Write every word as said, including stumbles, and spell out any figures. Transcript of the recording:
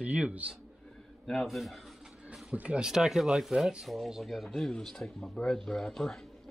To use. Now then, I stack it like that, so all I gotta do is take my bread wrapper.